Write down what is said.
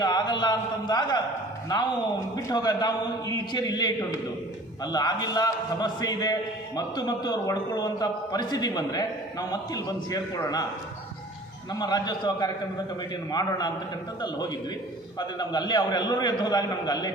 ಆಗಲ್ಲ ಅಂತಂದಾಗ ನಾವು ಬಿಟ್ಟು ನಾವು ಇಲ್ಲಿ ಚೇರ್ ಇಲ್ಲೇ ಇಟ್ಟು ಹೋಗಿದ್ದು. ಅಲ್ಲಿ ಆಗಿಲ್ಲ, ಸಮಸ್ಯೆ ಇದೆ, ಮತ್ತು ಮತ್ತು ಅವ್ರು ಒಡ್ಕೊಳ್ಳುವಂಥ ಪರಿಸ್ಥಿತಿಗೆ ಬಂದರೆ ನಾವು ಮತ್ತೆ ಇಲ್ಲಿ ಬಂದು ಸೇರ್ಕೊಳ್ಳೋಣ, ನಮ್ಮ ರಾಜ್ಯೋತ್ಸವ ಕಾರ್ಯಕ್ರಮದ ಕಮಿಟಿಯನ್ನು ಮಾಡೋಣ ಅಂತಕ್ಕಂಥದ್ದು ಅಲ್ಲಿ ಹೋಗಿದ್ವಿ. ಆದರೆ ನಮ್ಗೆ ಅಲ್ಲೇ ಅವರೆಲ್ಲರೂ ಎದ್ದು ಹೋದಾಗ ನಮ್ಗೆ ಅಲ್ಲೇ.